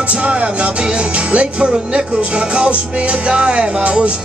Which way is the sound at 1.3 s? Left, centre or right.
Right.